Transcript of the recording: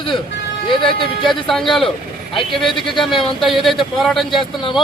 ఏదైతే విద్యార్థి సంఘాలు ఐక్యవేదికగా మేమంతా ఏదైతే పోరాటం చేస్తున్నామో.